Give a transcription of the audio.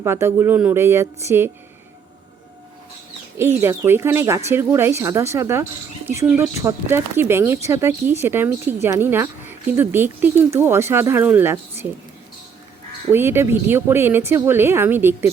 পাতাগুলো নড়ে যাচ্ছে। এই দেখো, এখানে গাছের গোড়ায় সাদা সাদা কি সুন্দর ছত্রাক কি ব্যাঙের ছাতা কি সেটা আমি ঠিক জানি না, কিন্তু দেখতে কিন্তু অসাধারণ লাগছে। ওই এটা ভিডিও করে এনেছে বলে আমি দেখতে।